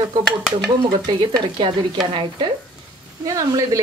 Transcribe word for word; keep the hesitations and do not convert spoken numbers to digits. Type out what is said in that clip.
ഒക്കെ പൊട്ടുമ്പോൾ മുഖത്തേക്ക് തെറിക്കാതിരിക്കാനായിട്ട്. ഇനി നമ്മളിതിലേക്ക്